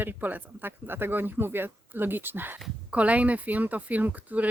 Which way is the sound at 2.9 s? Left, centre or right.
Right.